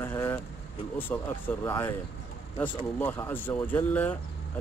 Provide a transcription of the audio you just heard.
للأسر أكثر رعاية. نسأل الله عز وجل.